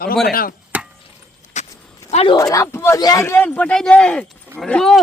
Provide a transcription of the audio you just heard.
ઉભો રે. આ ડોલા બે બેન પટાઈ દે. જો.